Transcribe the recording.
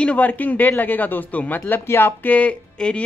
3 working day लगेगा दोस्तों, मतलब कि आपके एरिया।